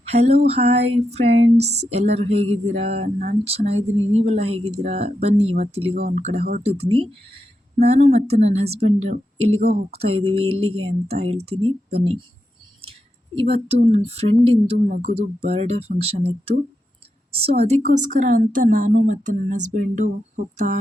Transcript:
Hello, hi friends, ಎಲ್ಲರೂ ಹೇಗಿದ್ದೀರಾ? ನಾನು ಚೆನ್ನಾಗಿದ್ದೀನಿ, ನೀವೆಲ್ಲ ಹೇಗಿದ್ದೀರಾ? ಬನ್ನಿ, ಇವತ್ತು ಎಲ್ಲಿಗೋ ಒಂದು ಕಡೆ ಹೊರಟಿದ್ದೀನಿ. ನಾನು ಮತ್ತು ನನ್ನ ಹಸ್ಬೆಂಡು ಎಲ್ಲಿಗೋ ಹೋಗ್ತಾ ಇದ್ದೀವಿ. ಎಲ್ಲಿಗೆ ಅಂತ ಹೇಳ್ತೀನಿ, ಬನ್ನಿ. ಇವತ್ತು ನನ್ನ ಫ್ರೆಂಡಿಂದು ಮಗುದು ಬರ್ಡೇ ಫಂಕ್ಷನ್ ಇತ್ತು. ಸೊ ಅದಕ್ಕೋಸ್ಕರ ಅಂತ ನಾನು ಮತ್ತು ನನ್ನ ಹಸ್ಬೆಂಡು ಹೋಗ್ತಾ.